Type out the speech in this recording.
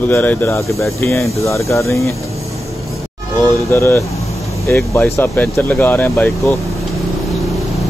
वगैरह इधर आके बैठी हैं, इंतज़ार कर रही हैं। और इधर एक भाई साहब पंचर लगा रहे हैं बाइक को।